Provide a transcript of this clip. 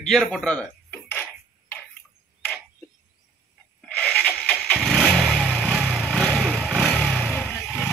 Gear போட்டுறாத.